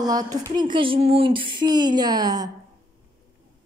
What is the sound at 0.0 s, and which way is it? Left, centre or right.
Speech, centre.